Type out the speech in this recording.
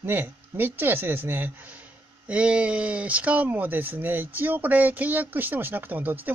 ね、めっちゃ安いですね。しかもですね、一応これ契約してもしなくてもどっちで